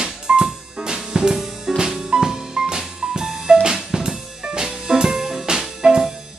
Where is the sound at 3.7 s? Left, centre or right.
Centre.